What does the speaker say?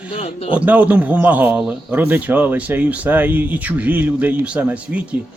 Одне одному допомагали, родичалися, і все, і чужі люди, і все на світі.